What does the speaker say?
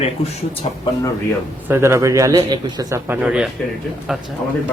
2156 Real. Saudi আরবের রিয়ালে 2156 Real. আচ্ছা। আমাদের।